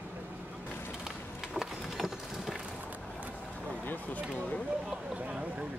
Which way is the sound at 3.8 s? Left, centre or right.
Left.